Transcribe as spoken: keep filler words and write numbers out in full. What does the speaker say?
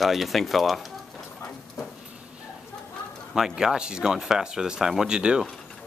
Uh, your thing fell off. My gosh, he's going faster this time. What'd you do?